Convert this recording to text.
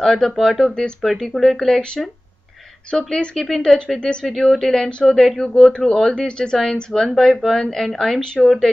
are the part of this particular collection. So please keep in touch with this video till end so that you go through all these designs one by one, and I'm sure that